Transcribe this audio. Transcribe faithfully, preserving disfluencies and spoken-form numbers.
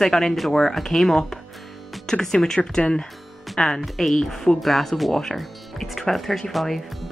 I got in the door, I came up, took a sumatriptan and a full glass of water. It's twelve thirty-five.